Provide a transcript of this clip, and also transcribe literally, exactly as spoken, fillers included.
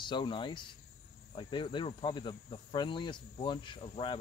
So nice. Like they, they were probably the, the friendliest bunch of rabbits.